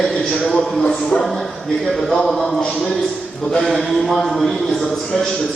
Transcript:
Джерело фінансування, яке би дало нам можливість бодай на мінімальному рівні забезпечити.